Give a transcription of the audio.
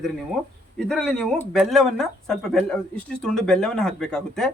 ನೀವು ಇದರಲ್ಲಿ ನೀವು ಬೆಲ್ಲವನ್ನು ಸ್ವಲ್ಪ ಬೆಲ್ಲ, ಇಷ್ಟಿಷ್ಟು ತುಂಡು ಬೆಲ್ಲವನ್ನು ಹಾಕಬೇಕಾಗುತ್ತೆ.